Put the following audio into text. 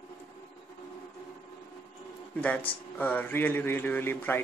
That's a really, really, really bright.